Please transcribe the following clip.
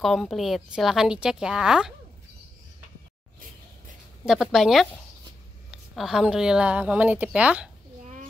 Komplit. Silahkan dicek ya. Dapat banyak? Alhamdulillah. Mama nitip ya. Ya.